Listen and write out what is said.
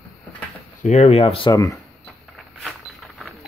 So here we have some